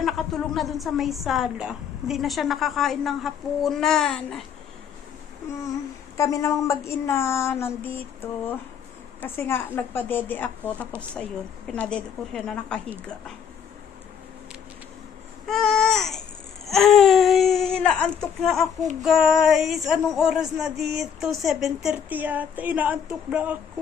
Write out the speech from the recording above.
Nakatulog na dun sa may sala. Hindi na siya nakakain ng hapunan. Kami namang mag-ina nandito. Kasi nga nagpadede ako. Tapos ayun, pinadede ko siya na nakahiga. Ay, inaantok na ako, guys. Anong oras na dito? 7:30 yata. Inaantok na ako.